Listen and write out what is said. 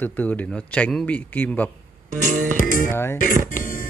Từ từ để nó tránh bị kim bập. Đấy.